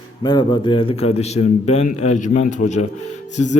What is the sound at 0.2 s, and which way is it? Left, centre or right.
A man's voice, centre.